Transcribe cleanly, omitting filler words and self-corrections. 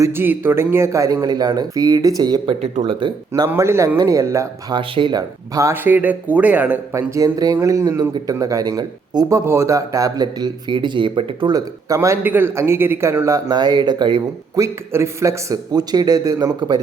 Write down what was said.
രുചി തുടങ്ങിയ കാര്യങ്ങളിലാണ് ഫീഡ് ചെയ്യപ്പെട്ടിട്ടുള്ളത്. നമ്മളിൽ അങ്ങനെയല്ല, ഭാഷയിലാണ്. ഭാഷയുടെ കൂടെയാണ് പഞ്ചേന്ദ്രിയങ്ങളിൽ നിന്നും കിട്ടുന്ന കാര്യങ്ങൾ ഉപബോധ ടാബ്ലറ്റിൽ ഫീഡ് ചെയ്യപ്പെട്ടിട്ടുള്ളത്. കമാൻഡുകൾ അംഗീകരിക്കാനുള്ള നായയുടെ കഴിവും ക്വിക്ക് റിഫ്ലക്സ് പൂച്ചയുടേത് നമുക്ക്.